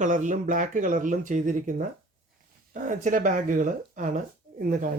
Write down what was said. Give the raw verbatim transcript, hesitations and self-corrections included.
കളറിലും ബ്ലാക്ക് കളറിലും ചെയ്തിരിക്കുന്ന ആ, ചില ബാഗുകൾ ആണ് ഇന്ന് കാണി.